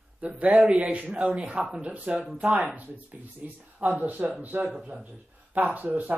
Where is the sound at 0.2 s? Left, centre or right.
Right.